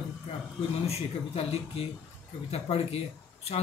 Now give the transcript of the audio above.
कोई मनुष्य कविता लिख के, कविता पढ़ के।